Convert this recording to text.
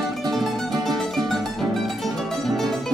(no speech)